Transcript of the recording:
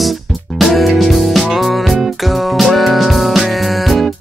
And you wanna go out and